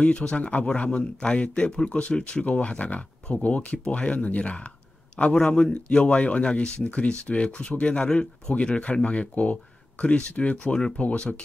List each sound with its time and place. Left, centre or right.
0.0 s speech: left